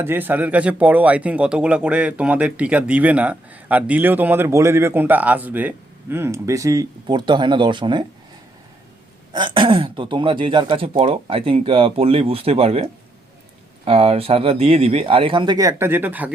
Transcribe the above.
যে স্যারের কাছে পড়ো, I think অতগুলা করে তোমাদের টিকা দিবে না, আর দিলেও তোমাদের বলে দিবে কোনটা আসবে। বেশি পড়তে হয় না দর্শনে। তো তোমরা যে যার কাছে পড়ো, I think পড়লেই বুঝতে পারবে, আর স্যাররা দিয়ে দিবে। আর এখান থেকে একটা যেটা থাকে।